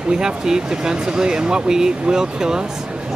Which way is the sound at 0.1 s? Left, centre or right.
Centre.